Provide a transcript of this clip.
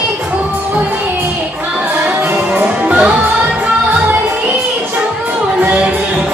खोले खाए, माँ।